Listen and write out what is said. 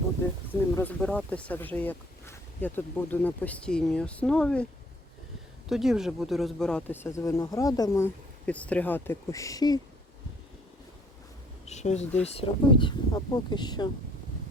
Буде з ним розбиратися вже, як я тут буду на постійній основі. Тоді вже буду розбиратися з виноградами, підстригати кущі, щось десь робити, а поки що.